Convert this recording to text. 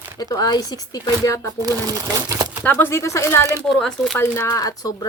Ito ay 65 yata puhunan nito. Tapos dito sa ilalim, puro asukal na at sobra.